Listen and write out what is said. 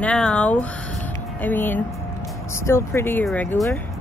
Now, I mean, still pretty irregular.